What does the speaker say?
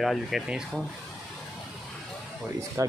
भी कहते हैं इसको। और इसका।